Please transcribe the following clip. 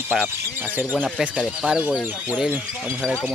Para hacer buena pesca de pargo y jurel. Vamos a ver cómo